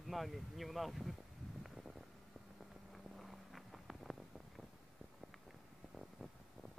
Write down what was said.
Нами, не в нас.